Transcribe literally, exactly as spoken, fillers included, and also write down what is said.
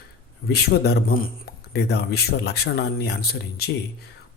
విశ్వధర్మం లేదా విశ్వ లక్షణాన్ని అనుసరించి.